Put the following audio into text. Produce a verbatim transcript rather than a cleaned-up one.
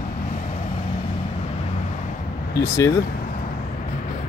You see them?